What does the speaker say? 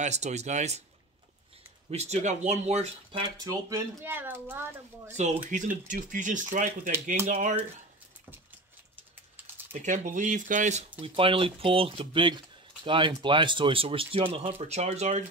Blastoise, guys. We still got one more pack to open. We have a lot of more. So he's going to do Fusion Strike with that Gengar art. I can't believe, guys, we finally pulled the big guy Blastoise. So we're still on the hunt for Charizard.